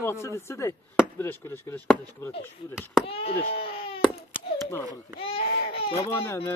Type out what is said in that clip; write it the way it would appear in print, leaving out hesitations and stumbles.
سده سده. بلش بلش بلش بلش بلش بلش بلش. برا برا. بابا نه نه.